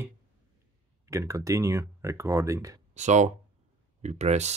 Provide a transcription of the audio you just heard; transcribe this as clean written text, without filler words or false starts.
You can continue recording. So we press.